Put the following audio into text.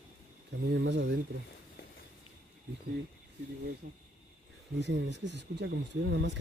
Caminen más adentro. Dijo. Sí, sí digo eso. Dicen, es que se escucha como si estuviera nada más.